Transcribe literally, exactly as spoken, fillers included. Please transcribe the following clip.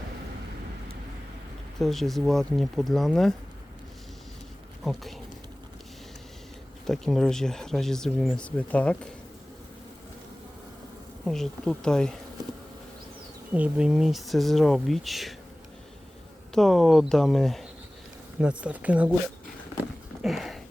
Tu też jest ładnie podlane. Ok. W takim razie, razie zrobimy sobie tak. Może tutaj, żeby miejsce zrobić, to damy nadstawkę na górę.